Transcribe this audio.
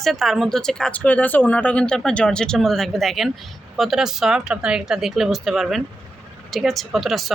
তার মধ্যে হচ্ছে কাজ করে দেওয়া আছে। ওড়নাটাও কিন্তু আপনার জর্জেটের মধ্যে থাকবে। দেখেন কতটা সফট, আপনারা এটা দেখলে বুঝতে পারবেন, ঠিক আছে, কতটা সফট।